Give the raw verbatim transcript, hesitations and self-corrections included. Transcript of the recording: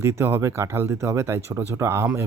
দিতে হবে, কাঁঠাল দিতে হবে, তাই ছোট ছোট আম।